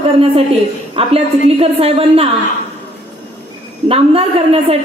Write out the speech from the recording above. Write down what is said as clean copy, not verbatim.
करण्यासाठी, आपल्या चिखलीकर साहेबांना नामदार करण्यासाठी.